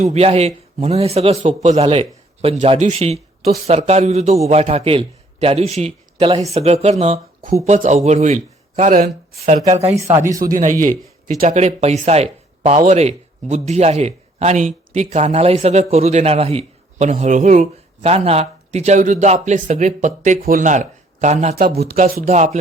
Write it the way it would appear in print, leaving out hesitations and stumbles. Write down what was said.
उभी आहे म्हणून हे सगळं सोपं झालंय, पण ज्या दिवशी तो सरकारविरुद्ध उभा ठाकेल त्या दिवशी त्याला हे सगळं करणं खूपच अवघड होईल. कारण सरकार काही साधी सुधी नाहीये. तिच्याकडे पैसा आहे, पावर आहे, बुद्धी आहे आणि ती कान्हाला हे सगळं करू देणार नाही. पण हळूहळू कान्हा तिच्याविरुद्ध आपले सगळे पत्ते खोलणार. कान्हाचा भूतकाळ सुद्धा आपल्या.